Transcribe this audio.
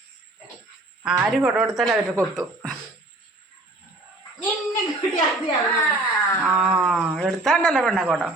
ആര് കുട കൊടുത്താലും അവര് കൊത്തു. ആ, എടുത്താണ്ടല്ലോ പെണ്ണ കുട.